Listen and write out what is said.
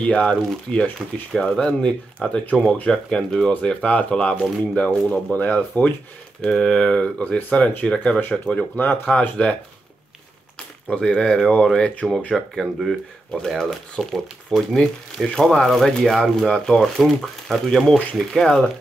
Árut, ilyesmit is kell venni, hát egy csomag zsebkendő azért általában minden hónapban elfogy. Azért szerencsére keveset vagyok náthás, de azért erre-arra egy csomag zsebkendő az el szokott fogyni. És ha már a vegyi árunál tartunk, hát ugye mosni kell.